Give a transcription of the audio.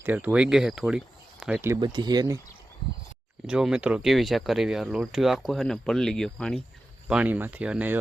અત્યારે તો હોઈ ગઈ છે થોડી, એટલી બધી છે નહીં. જો મિત્રો, કેવી છે કરવી, આ લોઢિયું આખું છે ને પલળી ગયો પાણીમાંથી અને.